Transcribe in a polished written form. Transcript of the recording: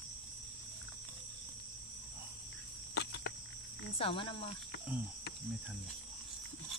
กินเสาร์มานำมา ไม่ทันหรอก